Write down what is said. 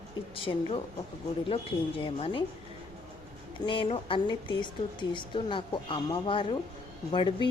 ఇచ్చిండ్రు ఒక గుడిలో క్లీన్ చేయమని. నేను అన్నీ తీస్తూ తీస్తూ నాకు అమ్మవారు వడిబియ్యం.